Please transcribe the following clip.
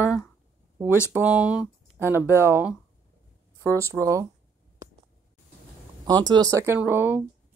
Wishbone, and a bell. First row. Onto the second row.